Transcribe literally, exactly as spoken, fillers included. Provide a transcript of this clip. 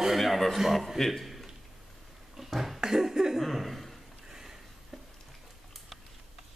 Any other stuff. Eat. Mm.